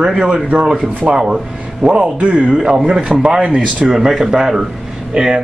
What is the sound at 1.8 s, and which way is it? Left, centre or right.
Speech, right.